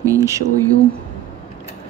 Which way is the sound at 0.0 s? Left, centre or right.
Centre.